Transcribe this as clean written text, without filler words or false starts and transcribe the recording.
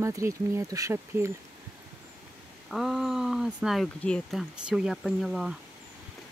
Смотреть мне эту шапель. А, знаю, где это. Все, я поняла.